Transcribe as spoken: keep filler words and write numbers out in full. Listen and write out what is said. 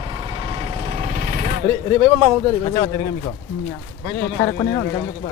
Re re bai mama dari bai. Acha, teringa miko. Kare kone non.